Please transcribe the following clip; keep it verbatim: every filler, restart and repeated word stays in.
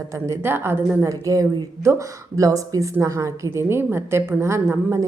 ತಂದಿದ್ದೆ. ಅದನ್ನು ನರಿಗೆ ಹಿಡಿದು ಬ್ಲೌಸ್ ಪೀಸ್ನ ಹಾಕಿದ್ದೀನಿ. ಮತ್ತು ಪುನಃ ನಮ್ಮ ಮನೆ.